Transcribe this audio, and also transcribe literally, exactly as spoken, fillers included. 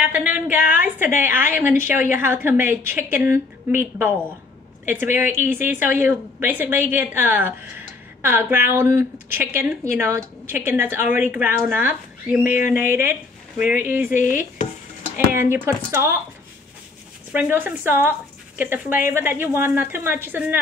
Afternoon, guys. Today I am going to show you how to make chicken meatball. It's very easy. So you basically get a, a ground chicken, you know, chicken that's already ground up. You marinate it, very easy. And you put salt, sprinkle some salt, get the flavor that you want, not too much is enough.